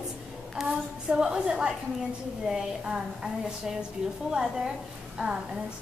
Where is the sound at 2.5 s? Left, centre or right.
Centre.